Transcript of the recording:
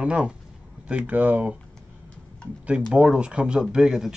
Don't know. I think Bortles comes up big at the